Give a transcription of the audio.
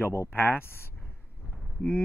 Double pass.